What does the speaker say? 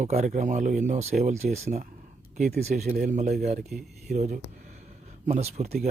కార్యక్రమాలు, ఎన్నో సేవలు చేసిన కీర్తిశేషులు ఏలుమలై గారికి ఈరోజు మనస్ఫూర్తిగా.